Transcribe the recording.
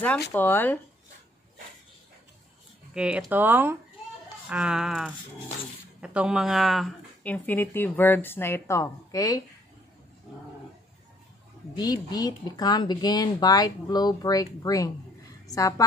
Example, okay, itong mga infinitive verbs na ito. Okay? Be, beat, become, begin, bite, blow, break, bring. Sa